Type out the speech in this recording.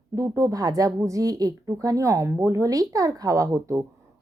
দুটো ভাজাভুজি, একটুখানি অম্বল হলেই তার খাওয়া হতো।